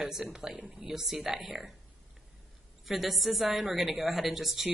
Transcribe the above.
Chosen plane. You'll see that here. For this design, we're going to go ahead and just choose